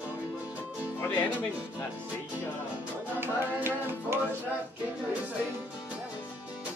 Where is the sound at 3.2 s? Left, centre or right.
Right.